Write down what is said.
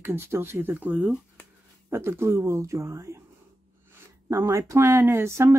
You can still see the glue, but the glue will dry. Now my plan is some